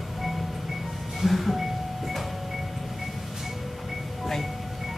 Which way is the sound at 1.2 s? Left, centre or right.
Centre.